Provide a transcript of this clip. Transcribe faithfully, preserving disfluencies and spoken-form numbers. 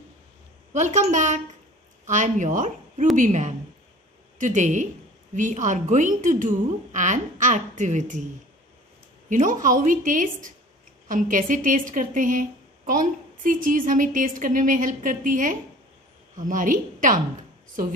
Welcome back. I am your Ruby ma'am. Today we are going to do an activity. You know how we taste? हम कैसे test करते हैं? कौन सी चीज़ हमें test करने में हेल्प करती है? हमारी टंग। सो।